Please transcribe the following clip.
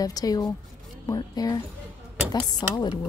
Dovetail work there. That's solid wood.